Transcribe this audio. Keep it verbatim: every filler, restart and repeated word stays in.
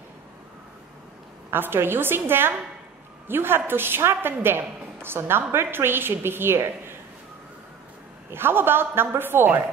After using them, you have to sharpen them. So number three should be here. How about number four?